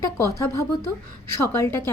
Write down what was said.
একটা কথা ভাবো তো, সকালটা।